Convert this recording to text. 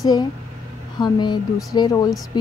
से हमें दूसरे रोल्स भी।